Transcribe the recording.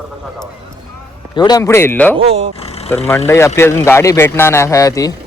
एवढ्या पुढे येईल. हो. तर मंडळी, आपली अजून गाडी भेटणार नाही काय ती.